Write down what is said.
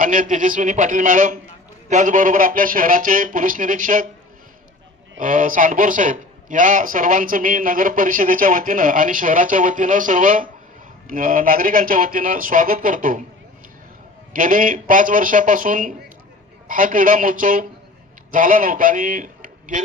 मान्य तेजस्विनी पाटील मॅडम, त्याचबरोबर आपल्या शहराचे पोलीस निरीक्षक सांडभोर साहेब, या सर्वांचं मी नगर परिषदेच्या वतीनं आणि शहराच्या वतीनं, सर्व नागरिकांच्या वतीनं स्वागत करतो. गेली 5 वर्षापासून हा क्रीडा महोत्सव झाला नव्हता आणि गेल्या